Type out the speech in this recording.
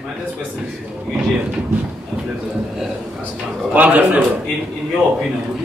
My next question is for UGM. In your opinion, would you